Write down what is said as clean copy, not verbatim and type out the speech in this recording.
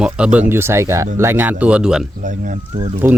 เบิ่งอยู่ไสก็รายงานตัวด่วน รายงานตัวด่วน พรุ่ง